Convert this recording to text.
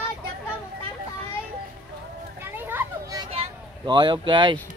Chụp con một tấm thôi. Cho lấy hết luôn nha cha. Rồi ok.